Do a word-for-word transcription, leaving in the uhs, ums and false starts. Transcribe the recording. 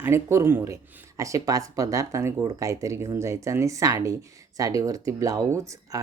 आणि कुरमुरे असे पाच पदार्थ आणि गोड काहीतरी घेऊन जायचं आणि साडी, साडीवरती ब्लाऊज.